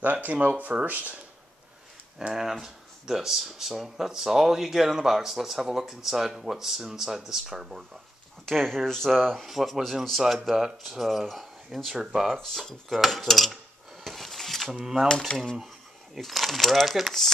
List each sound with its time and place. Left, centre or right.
0.0 s speech: right
2.1 s speech: centre
8.5 s speech: centre
12.4 s speech: centre
14.0 s a sound: centre
14.7 s speech: centre
15.0 s speech: centre